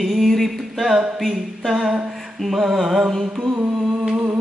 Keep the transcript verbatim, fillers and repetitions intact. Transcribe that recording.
Mirip tapi tak mampu.